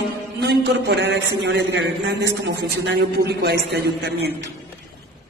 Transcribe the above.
No incorporar al señor Edgar Hernández como funcionario público a este ayuntamiento.